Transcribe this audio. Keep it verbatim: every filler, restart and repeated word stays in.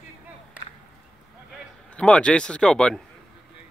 Come on, Jace, let's go, bud.